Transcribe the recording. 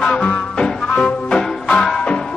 (no speech)